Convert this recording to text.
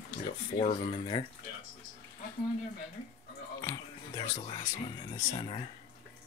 I got four of them in there. There's the last one in the center.